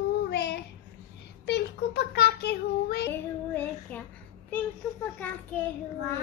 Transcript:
हुए पिंकू पका के हुए हुए क्या पिंकू पका के हुए।